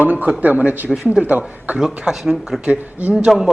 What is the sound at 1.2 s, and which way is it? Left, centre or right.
Speech, right.